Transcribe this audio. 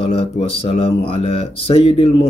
Salatu wassalamu ala sayyidil.